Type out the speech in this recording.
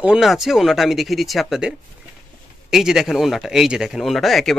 ওড়না আছে, ওড়নাটা আমি দেখিয়ে দিচ্ছি আপনাদের। এই যে দেখেন ওড়নাটা, এই যে দেখেন ওড়নাটা একেবারে।